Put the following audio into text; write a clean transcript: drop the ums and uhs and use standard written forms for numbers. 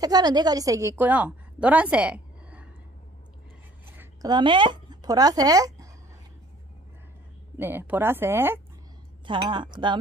색깔은 네 가지 색이 있고요. 노란색, 그 다음에 보라색, 네, 보라색. 자, 그 다음에.